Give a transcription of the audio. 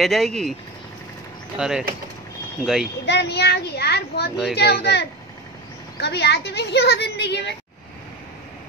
जाएगी। अरे गई, इधर नहीं आ गई यार, बहुत नीचे है उधर, कभी आते भी नहीं हो जिंदगी में।